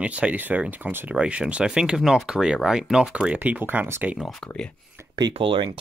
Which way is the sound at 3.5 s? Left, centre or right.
Right.